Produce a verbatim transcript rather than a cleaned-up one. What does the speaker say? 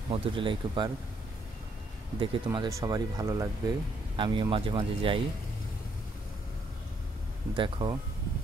Madhutila eco park দেখে তোমাদের সবারই ভালো লাগবে। আমিও মাঝে মাঝে যাই। দেখো।